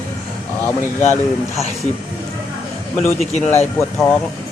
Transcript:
อ๋อ มื้อนี้ก็ลืมถ่ายคลิป ไม่รู้จะกินอะไร ปวดท้อง